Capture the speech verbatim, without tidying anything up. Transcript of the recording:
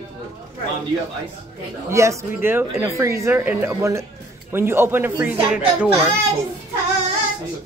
Mom, do you have ice? Yes, we do. In the freezer. And when when you open the freezer door.